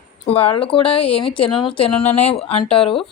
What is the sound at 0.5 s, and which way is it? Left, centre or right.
A woman's voice, left.